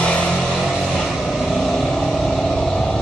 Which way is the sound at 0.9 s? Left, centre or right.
Centre.